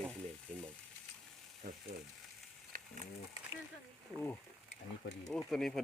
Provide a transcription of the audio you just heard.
เห็นบ่ โอ้ อันนี้พอดี โอ้ ตัวนี้พอ